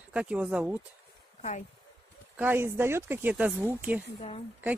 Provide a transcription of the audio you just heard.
Как его зовут? Кай. Кай издает какие-то звуки? Да.